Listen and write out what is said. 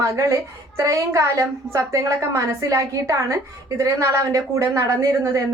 മകള് ഇത്രയും കാലം സത്യങ്ങളൊക്കെ മനസ്സിലാക്കിയിട്ടാണ് ഇത്രയും നാൾ അവന്റെ കൂടെ നടന്നിരുന്നത്.